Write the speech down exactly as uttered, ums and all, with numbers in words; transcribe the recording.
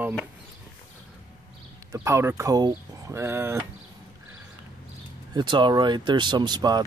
Um, the powder coat, eh, it's all right. There's some spots.